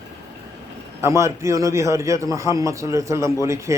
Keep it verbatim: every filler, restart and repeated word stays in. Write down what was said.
আমার প্রিয় নবী হযরত মুহাম্মদ সাল্লাল্লাহু আলাইহি সাল্লাম বলেছেন।